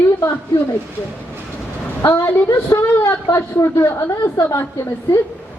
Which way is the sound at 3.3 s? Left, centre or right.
Left.